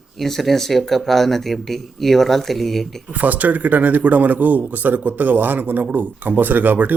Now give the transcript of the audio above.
Insurance యొక్క ప్రాధాన్యత ఏమిటి? ఈ వివరాలు తెలియజేయండి. First aid kit అనేది కూడా మనకు ఒకసారి కొత్తగా వాహనం కొన్నప్పుడు కంపల్సరీ కాబట్టి.